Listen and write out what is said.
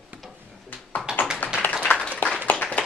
Merci.